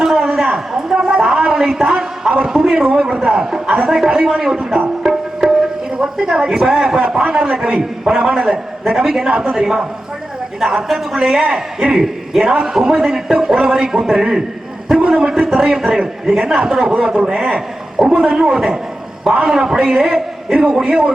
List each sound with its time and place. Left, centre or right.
0.0 s a sound: centre
2.3 s a man's voice: centre
5.0 s music: centre
6.0 s a man's voice: centre